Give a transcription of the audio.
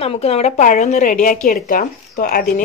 നമുക്ക് നമ്മുടെ പഴം ഒന്ന് റെഡിയാക്കി എടുക്കാം. അപ്പോൾ അതിന്